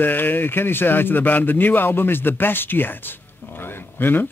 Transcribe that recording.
Can you say hi to the band? The new album is the best yet. Brilliant. You know?